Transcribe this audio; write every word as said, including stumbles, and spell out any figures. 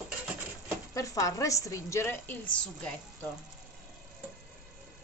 per far restringere il sughetto.